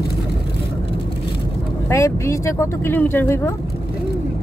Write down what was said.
ভাই, ব্রিজটা কত কিলোমিটার হইব?